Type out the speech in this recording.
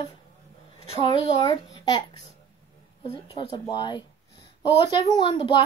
Charizard X. Was it Charizard Y? Well, whichever one, the black.